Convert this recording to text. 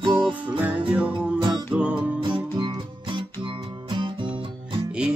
Навел на дом. И